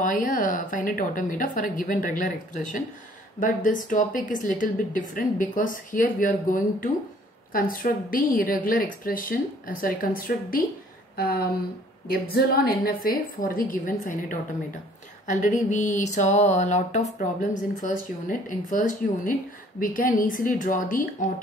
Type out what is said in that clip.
A finite automata for a given regular expression. But this topic is little bit different because here we are going to construct the regular expression, construct the epsilon NFA for the given finite automata. Already we saw a lot of problems in first unit. In first unit, we can easily draw the